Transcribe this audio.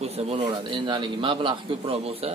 Qo'ysa bo'laveradi. Endi haligi mablag' ko'proq bo'lsa.